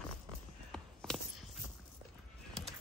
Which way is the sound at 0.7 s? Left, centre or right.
Centre.